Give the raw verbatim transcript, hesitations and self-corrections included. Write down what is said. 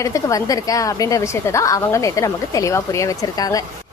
இடத்துக்கு வந்திருக்கேன் அப்படின்ற விஷயத்தை தான் அவங்க நேற்று நமக்கு தெளிவா புரிய வச்சிருக்காங்க.